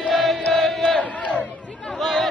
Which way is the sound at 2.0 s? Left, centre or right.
Centre.